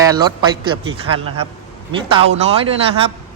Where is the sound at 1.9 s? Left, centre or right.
Centre.